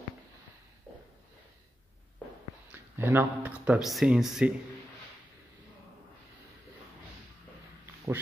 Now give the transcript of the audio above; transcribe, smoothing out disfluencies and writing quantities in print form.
هنا تقطع بال CNC.